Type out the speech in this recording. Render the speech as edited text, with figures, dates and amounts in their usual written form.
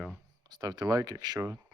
Ставте лайк, якщо.